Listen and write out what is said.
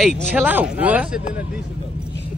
Hey, chill out, boy. That shit didn't decent though.